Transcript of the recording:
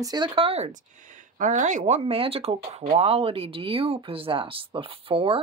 See the cards. All right, what magical quality do you possess? The Four